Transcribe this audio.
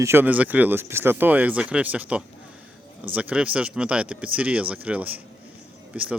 Нічого не закрилось. Після того, як закрився хто? Закрився ж, пам'ятаєте, піцерія закрилась. Після